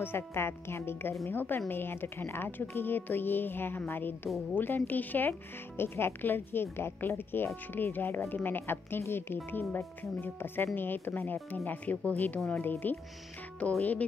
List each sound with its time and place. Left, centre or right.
0.0 s speech: left
13.6 s speech: left